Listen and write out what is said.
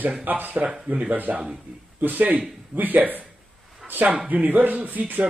An abstract universality. To say we have some universal feature.